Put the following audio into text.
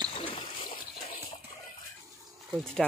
குளிச்சுட்டாங்க.